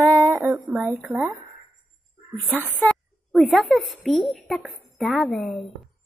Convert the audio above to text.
Michaele? Už zase? Už zase spíš? Tak vstávej.